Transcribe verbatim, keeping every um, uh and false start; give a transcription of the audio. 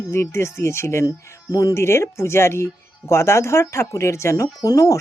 নির্দেশ দিয়েছিলেন, মন্দিরের পূজারী গদাধর ঠাকুরের যেন কোনো।